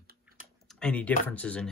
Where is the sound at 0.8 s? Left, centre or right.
Centre.